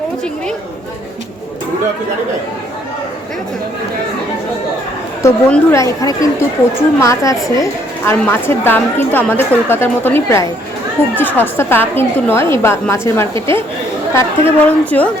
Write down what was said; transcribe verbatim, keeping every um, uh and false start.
চিংড়ি। তো বন্ধুরা, এখানে কিন্তু প্রচুর মাছ আছে, আর মাছের দাম কিন্তু আমাদের কলকাতার মতনই প্রায়, খুব যে সস্তা তা কিন্তু নয় এই মাছের মার্কেটে। তার থেকে বরঞ্চ।